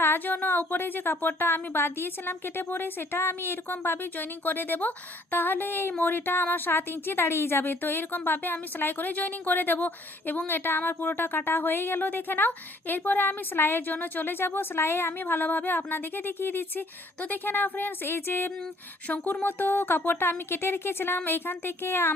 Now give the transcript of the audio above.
তার জন্য উপরে যে কাপড়টা আমি বাদ দিয়েছিলাম কেটে পরে, সেটা আমি এরকমভাবে জয়েনিং করে দেব। তাহলে এই মরিটা আমার 7 ইঞ্চি দাঁড়িয়ে যাবে। তো এরকমভাবে আমি সেলাই করে জয়েনিং করে দেব এবং এটা আমার পুরোটা কাটা হয়ে গেল, দেখে নাও। এরপরে আমি সেলাইয়ের জন্য চলে যাব। সেলাইয়ে আমি ভালোভাবে আপনাদেরকে দেখিয়ে দিচ্ছি। তো দেখে নাও ফ্রেন্ডস, এই যে শঙ্কুর মতো কাপড়টা আমি কেটে রেখেছিলাম, এখান থেকে।